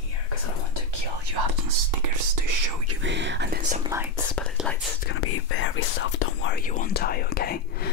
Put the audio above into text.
Here, because I don't want to kill you. I have some stickers to show you, and then some lights, but the lights is gonna be very soft. Don't worry, you won't die, okay?